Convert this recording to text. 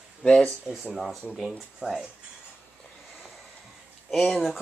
This is an awesome game to play. And of